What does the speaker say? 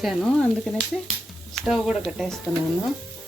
అందుకనేసి స్టవ్ కూడా కట్టేస్తున్నాను.